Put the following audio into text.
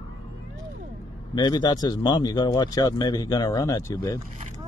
Maybe that's his mom. You gotta watch out. Maybe he's gonna run at you, babe.